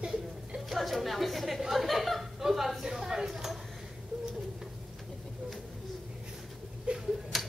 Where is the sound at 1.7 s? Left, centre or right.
Centre.